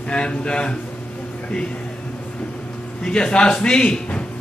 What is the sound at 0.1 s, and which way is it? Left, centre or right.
Speech, centre.